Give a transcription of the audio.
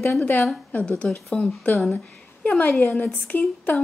Cuidando dela é o Dr. Fontana. E a Mariana diz que então